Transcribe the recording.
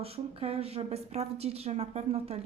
Koszulkę, żeby sprawdzić, że na pewno te